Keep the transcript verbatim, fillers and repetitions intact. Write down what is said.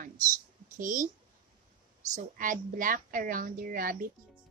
Okay, so add black around the rabbit.